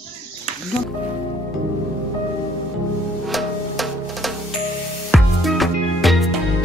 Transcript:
(no speech)